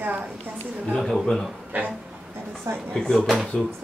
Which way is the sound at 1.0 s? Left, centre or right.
Centre.